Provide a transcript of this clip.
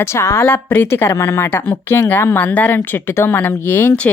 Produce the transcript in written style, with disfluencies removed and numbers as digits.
చాలా ప్రీతికరం అనమాట. ముఖ్యంగా మందారం చెట్టుతో మనం ఏం